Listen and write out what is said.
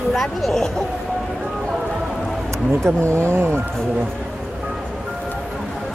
อยู่ร้านพี่เอ๋ นี่ก็มีดูดิ